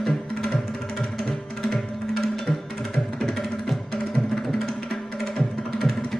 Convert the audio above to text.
(no speech)